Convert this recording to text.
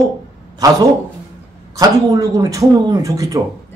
봐서 가지고 오려고 하면 처음 해보면 좋겠죠.